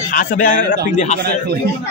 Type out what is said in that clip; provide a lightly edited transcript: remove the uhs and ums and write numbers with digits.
हाथ से भैया, फेंक दे, हाथ से।